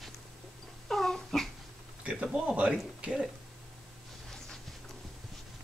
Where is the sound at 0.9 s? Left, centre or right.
Centre.